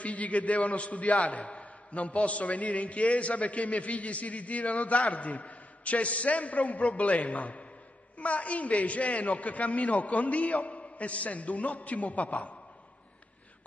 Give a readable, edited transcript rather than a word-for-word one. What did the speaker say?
Figli che devono studiare, non posso venire in chiesa perché i miei figli si ritirano tardi. C'è sempre un problema. Ma invece Enoch camminò con Dio essendo un ottimo papà.